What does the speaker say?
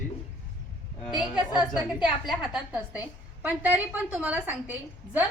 ते कसं असतं की ते आपल्या हातात नसते, पण तरी पण तुम्हाला सांगते, जर.